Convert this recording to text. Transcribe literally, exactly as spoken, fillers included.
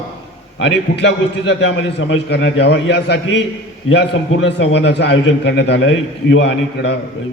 आणि कुठल्या गोष्टीचा त्यामध्ये समावेश करण्यात यावा, यासाठी या संपूर्ण संवादाचं आयोजन करण्यात आलं आहे युवा आणि क्रीडा.